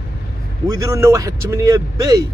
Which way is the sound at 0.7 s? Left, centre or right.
Centre.